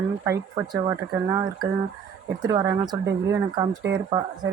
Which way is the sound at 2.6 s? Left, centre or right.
Centre.